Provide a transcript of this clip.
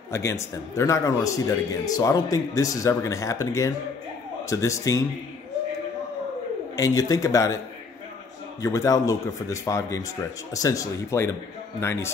against them. They're not going to want to see that again. So I don't think this is ever going to happen again to this team. And you think about it, you're without Luka for this 5-game stretch. Essentially, he played a 90